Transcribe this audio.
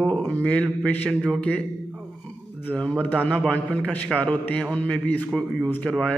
Male patient जो कि मर्दाना बांझपन का शिकार होते हैं उनमें भी इसको यूज़ करवाया।